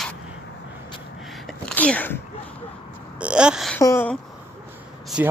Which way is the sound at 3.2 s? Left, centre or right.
Centre.